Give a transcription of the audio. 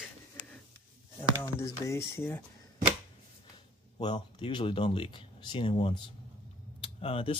Around this base here. Well, they usually don't leak. I've seen it once. This